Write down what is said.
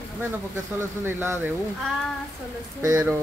Bueno, porque solo es una hilada de U. Ah, solo es una. Pero.